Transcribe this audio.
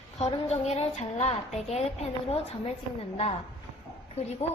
거름종이를 잘라 4개의 펜으로 점을 찍는다. 그리고.